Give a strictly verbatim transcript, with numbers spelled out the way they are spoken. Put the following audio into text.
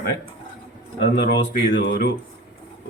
അതൊന്ന് റോസ്റ്റ് ചെയ്ത് ഒരു.